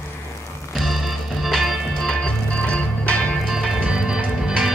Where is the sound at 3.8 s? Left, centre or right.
Centre.